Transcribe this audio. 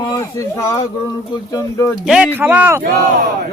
শ্রী সাগর অনুকূল চন্দ্র এ খাওয়াও।